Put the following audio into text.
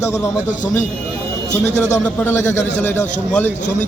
করবো। আমাদের শ্রমিকেরা তো আমরা পেটে লেগে গাড়ি চালাই, এটা মালিক শ্রমিক।